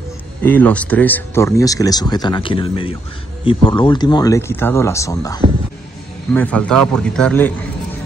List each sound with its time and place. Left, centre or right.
0.4 s a man's voice: centre